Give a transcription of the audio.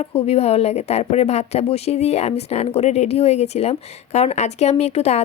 খুবই ভালো লাগে। তারপরে ভাতটা বসিয়ে দিয়ে আমি স্নান করে রেডি হয়ে গেছিলাম, কারণ আজকে আমি একটু।